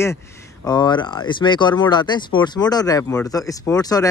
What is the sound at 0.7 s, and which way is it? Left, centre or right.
Speech, centre.